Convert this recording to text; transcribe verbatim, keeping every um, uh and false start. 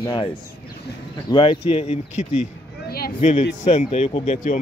Nice. Right here in Kitty Yes. Village Center, you could get your